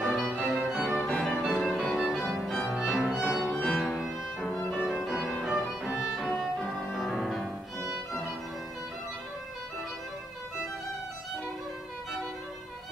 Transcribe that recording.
(no speech)